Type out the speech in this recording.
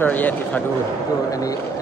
Yet if I do any.